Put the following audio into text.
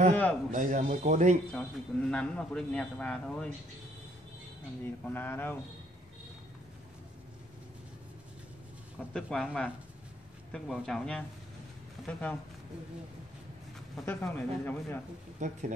Bây giờ mới cố định. Cháu chỉ có nắn và cố định nẹp cho bà thôi. Làm gì có ná đâu. Có tức quá không bà? Tức bảo cháu nha. Có tức không? Có tức không để cháu biết được. Tức thì.